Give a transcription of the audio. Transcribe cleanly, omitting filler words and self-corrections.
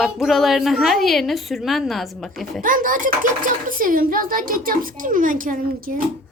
Bak buralarını her yerine sürmen lazım bak Efe. Ben daha çok ketçaplı seviyorum. Biraz daha ketçap sıkayım mı ben kendiminki?